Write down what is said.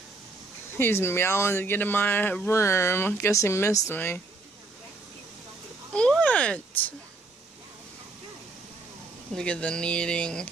He's meowing to get in my room. I guess he missed me. What? Look at the kneading.